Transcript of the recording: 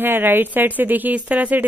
है। Right side से देखिए इस तरह से।